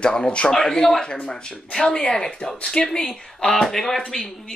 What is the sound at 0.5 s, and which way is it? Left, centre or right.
Speech, centre.